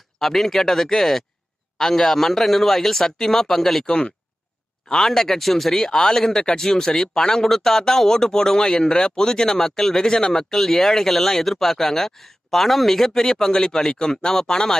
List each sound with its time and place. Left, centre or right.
0.2 s speech: centre
3.8 s speech: left
4.8 s speech: centre